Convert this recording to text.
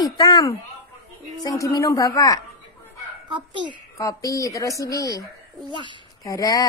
Hitam. Sing diminum Bapak. Kopi. Kopi, terus ini. Iya. Darah.